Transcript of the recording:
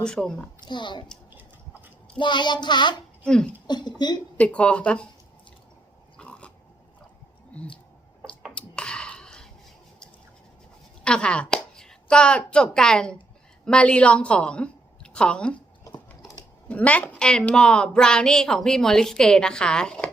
ผู้ชมอ่ะ ค่ะ ลายังคะ อืม ติดคอแป๊บ อ่ะค่ะ ก็จบการ มารีลองของ Mac and More Brownie ของพี่มอริสเกนะคะ